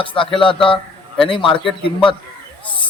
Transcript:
નાખેલા હતા. એની માર્કેટ કિંમત.